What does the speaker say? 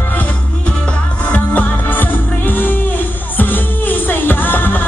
เรียกพี่รับรางวัลสตรี ศรีสยาม